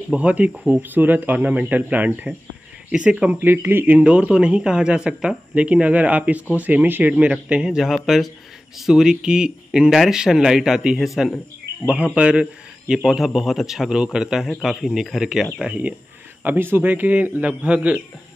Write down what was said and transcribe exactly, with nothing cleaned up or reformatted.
बहुत ही खूबसूरत ornamental plant है। इसे कम्प्लीटली इंडोर तो नहीं कहा जा सकता, लेकिन अगर आप इसको सेमी शेड में रखते हैं जहाँ पर सूर्य की इनडायरेक्ट सनलाइट आती है सन, वहाँ पर ये पौधा बहुत अच्छा ग्रो करता है, काफ़ी निखर के आता है ये। अभी सुबह के लगभग।